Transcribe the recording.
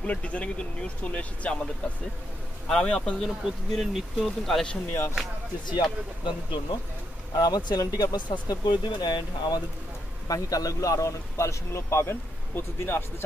ডিজাইনে কিন্তু নিউজ চলে এসেছে আমাদের কাছে। আর আমি আপনাদের জন্য প্রতিদিনের নিত্য নতুন কালেকশন নিয়ে আসতেছি আপনাদের জন্য। আর আমার চ্যানেলটিকে আপনারা সাবস্ক্রাইব করে দেবেন অ্যান্ড আমাদের বাকি কালারগুলো আরও অনেক কালেকশনগুলো পাবেন, প্রতিদিন আসতেছে।